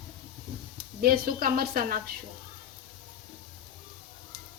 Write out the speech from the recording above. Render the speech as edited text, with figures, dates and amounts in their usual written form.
બે સૂકા મરચાં નાખશું.